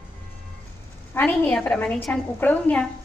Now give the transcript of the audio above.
आणि हे याप्रमाणे छान उकळवून घ्या.